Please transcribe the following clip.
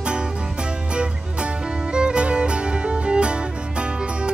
(no speech)